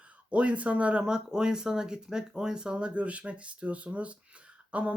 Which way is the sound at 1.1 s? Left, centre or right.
Centre.